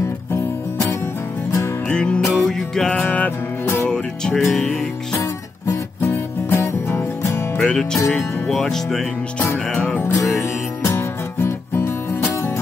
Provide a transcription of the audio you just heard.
You know you got what it takes. Meditate and watch things turn out great.